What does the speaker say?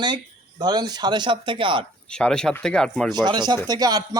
অনেক ধরেন 7.5 থেকে 8। 7.5 থেকে 8 মাস বয়স আছে। 7.5 থেকে 8।